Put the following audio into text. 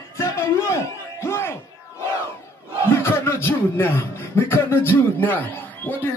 Sema wo, wo. Mikono juu now, mikono juu now. What do you